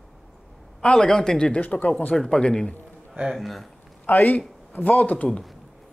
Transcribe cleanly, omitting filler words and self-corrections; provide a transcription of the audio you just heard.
Ah, legal, entendi. Deixa eu tocar o concerto de Paganini. É. Né? Aí volta tudo.